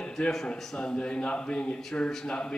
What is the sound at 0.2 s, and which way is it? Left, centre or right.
Speech, centre.